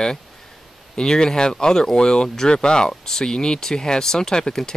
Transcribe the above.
And you're going to have other oil drip out. So you need to have some type of container.